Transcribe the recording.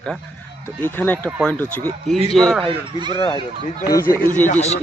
তো এখানে একটা পয়েন্ট হচ্ছে কি, এই যে।